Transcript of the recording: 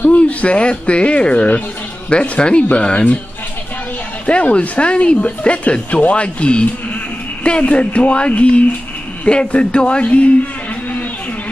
Who's that there? That's Honeybun. That was Honey Bun. That's a doggy. That's a doggy. That's a doggy.